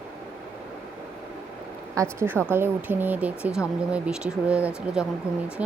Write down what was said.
আজকে সকালে উঠে নিয়ে দেখছি ঝমঝমে বৃষ্টি শুরু হয়ে গেছিলো যখন ঘুমিয়েছিলাম।